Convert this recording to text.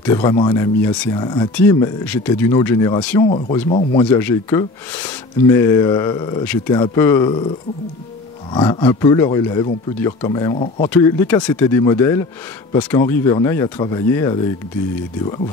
C'était vraiment un ami assez intime. J'étais d'une autre génération, heureusement, moins âgé qu'eux, mais j'étais un peu leur élève, on peut dire quand même. En tous les cas, c'était des modèles, parce qu'Henri Verneuil a travaillé avec des